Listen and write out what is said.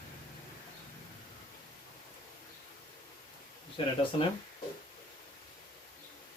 చూసారు ఎటు వస్తున్నాయి.